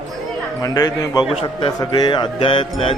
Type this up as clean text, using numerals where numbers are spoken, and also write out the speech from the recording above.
मंडळी, तुम्ही बघू शकता सगळे अध्यायातल्या.